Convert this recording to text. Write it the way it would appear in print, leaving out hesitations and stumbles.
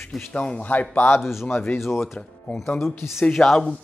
Que estão hypados uma vez ou outra, contando que seja algo.